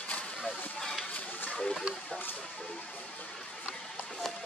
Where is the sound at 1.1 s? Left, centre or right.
Left.